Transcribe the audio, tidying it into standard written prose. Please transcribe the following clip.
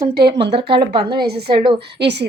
ఉంటే ముందరకాళ్ళ బంధం వేసేసాడు ఈ.